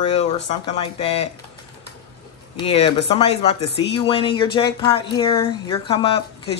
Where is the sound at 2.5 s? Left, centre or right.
Centre.